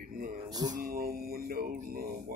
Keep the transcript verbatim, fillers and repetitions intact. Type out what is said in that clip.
In the living room windows and uh,